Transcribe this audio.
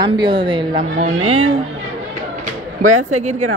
Cambio de la moneda. Voy a seguir grabando.